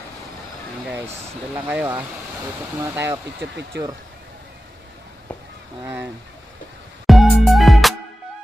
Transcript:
Ayan guys, doon lang kayo ah. Ikot muna tayo, picture picture. Ayan.